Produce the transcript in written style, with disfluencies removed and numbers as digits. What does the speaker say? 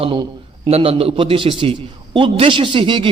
ನನ್ನನ್ನು ಉಪದೇಶಿಸಿ ಉದ್ದೇಶಿಸಿ ಹೀಗೆ.